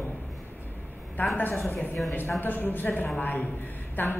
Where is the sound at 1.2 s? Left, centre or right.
Left.